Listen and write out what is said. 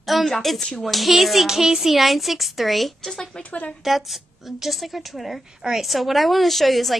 It's Casey Casey 963. Just like my Twitter. That's just like her Twitter. All right, so what I want to show you is like.